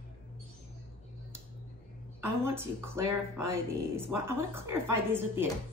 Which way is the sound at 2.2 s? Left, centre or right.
Centre.